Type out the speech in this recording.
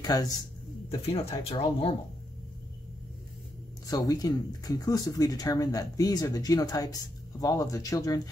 Because the phenotypes are all normal. So we can conclusively determine that these are the genotypes of all of the children.